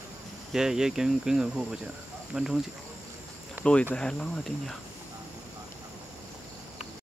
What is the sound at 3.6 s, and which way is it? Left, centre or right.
Speech, right.